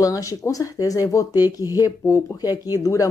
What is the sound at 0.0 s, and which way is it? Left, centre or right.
Speech, left.